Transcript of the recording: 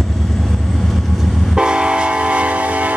(no speech)